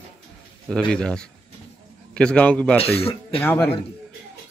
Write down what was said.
रविदास। किस गांव की बात है ये? पिनावर की।